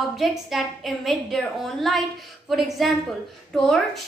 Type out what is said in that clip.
Objects that emit their own light. For example, torch.